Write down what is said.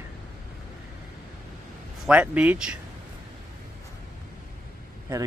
Flat beach. Had a